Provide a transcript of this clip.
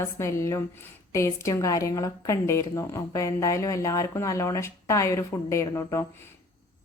സ്മെല്ലും ടേസ്റ്റും കാര്യങ്ങളൊക്കെ ഉണ്ടായിരുന്നു. അപ്പോൾ എന്തായാലും എല്ലാവർക്കും നല്ലോണം ഇഷ്ടമായൊരു ഫുഡായിരുന്നു കേട്ടോ.